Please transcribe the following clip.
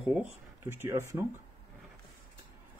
Hoch durch die Öffnung.